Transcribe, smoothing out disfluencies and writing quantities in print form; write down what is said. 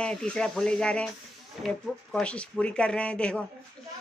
तीसरा फूल ले जा रहे हैं, ये कोशिश पूरी कर रहे हैं। देखो।